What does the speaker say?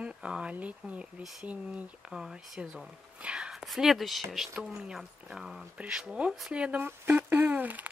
Летний, весенний сезон. Следующее, что у меня пришло следом.